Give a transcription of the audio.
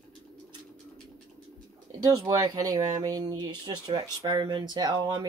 It does work anyway. I mean, it's just to experiment it all. I